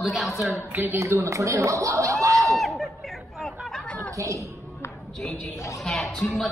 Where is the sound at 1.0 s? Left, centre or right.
Right.